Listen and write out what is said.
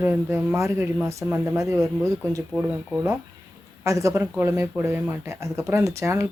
இந்த மார்கழி மாதம் அந்த மாதிரி வரும்போது கொஞ்சம் போடுவேன் கோலம். அதுக்கப்புறம் கோலமே போடவே மாட்டேன். அதுக்கப்புறம் அந்த சேனல்.